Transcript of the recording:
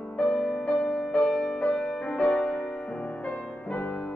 (no speech)